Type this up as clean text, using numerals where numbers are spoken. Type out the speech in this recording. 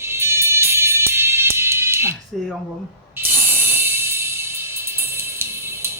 อ่ะ C ของผม